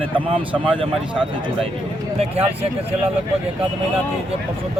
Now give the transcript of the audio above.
અને તમામ સમાજ અમારી સાથે જોડાઈ રહ્યો છે. તમને ખ્યાલ છે કે છેલ્લા લગભગ એકાદ મહિનાથી જે પરસોત્તમ